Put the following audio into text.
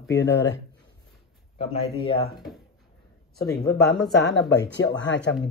Pioneer đây. Cặp này thì Xuân Đỉnh vẫn bán mức giá là 7.200.000.